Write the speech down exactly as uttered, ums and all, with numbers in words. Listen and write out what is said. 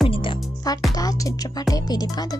වෙනිදා. පට්ටා චිත්‍රපටය පිළිබඳව.